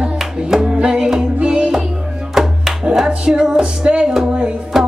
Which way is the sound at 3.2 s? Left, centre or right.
Right.